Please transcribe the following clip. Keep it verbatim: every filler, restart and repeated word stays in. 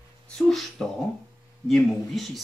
Cóż to? Nie mówisz i